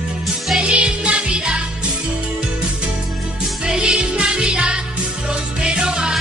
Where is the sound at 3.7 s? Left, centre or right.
Right.